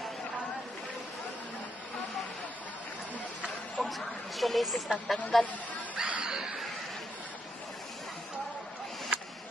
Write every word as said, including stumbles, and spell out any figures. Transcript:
Shoelaces tanggal.